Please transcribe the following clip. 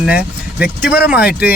തന്നെ വ്യക്തിപരമായിട്ട്.